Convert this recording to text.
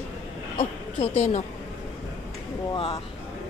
哦，坐电哦，哇！